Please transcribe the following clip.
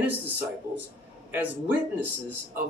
His disciples as witnesses of